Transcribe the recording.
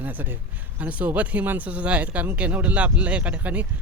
आणि सोबत ही माणसंसुद्धा आहेत, कारण केनवडीला आपल्याला एका ठिकाणी.